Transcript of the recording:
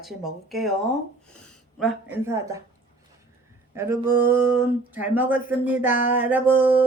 같이 먹을게요. 아, 인사하자. 여러분 잘 먹었습니다. 여러분.